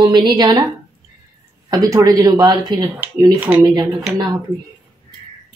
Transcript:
में नहीं जाना, अभी थोड़े दिनों बाद फिर यूनिफॉर्म में जाना करना आपने।